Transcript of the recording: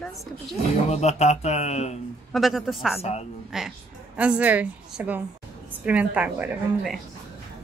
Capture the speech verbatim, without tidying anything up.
Que eu pedi? E uma batata... Uma batata assada. Assada. É. Vamos ver se é bom. Experimentar agora, vamos ver.